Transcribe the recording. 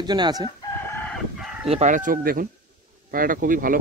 জন্য আছে। এই যে পায়রা চোখ দেখুন, পায়রাটা খুবই ভালো।